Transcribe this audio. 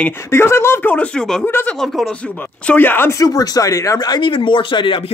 Because I love Konosuba. Who doesn't love Konosuba? So yeah, I'm super excited. I'm even more excited now because